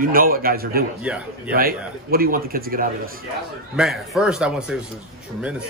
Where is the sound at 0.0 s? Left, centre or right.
Right.